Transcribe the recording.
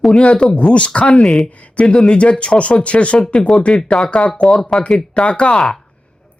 উনি হয়তো ঘুষ খাননি, কিন্তু নিজের 666 কোটি টাকা কর ফাঁকির টাকা।